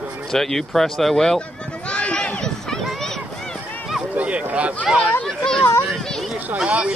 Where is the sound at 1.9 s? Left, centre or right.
Left.